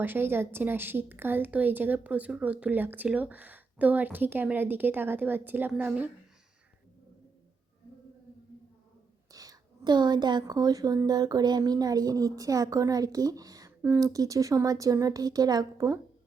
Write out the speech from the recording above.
বসাই যাচ্ছে না, শীতকাল তো এই জায়গায় প্রচুর রোদ্দুর লাগছিলো, তো আর কি ক্যামেরার দিকে তাকাতে পারছিলাম না আমি। তো দেখো সুন্দর করে আমি নাড়িয়ে নিচ্ছি। এখন আর কি কিছু সময়ের জন্য ঢেকে রাখবো।